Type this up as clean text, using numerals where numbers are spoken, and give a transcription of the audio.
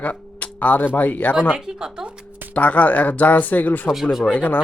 আরে ভাই এখন দেখি কত টাকা যা আছে এগুলো সবগুলো পাবো। এখানে।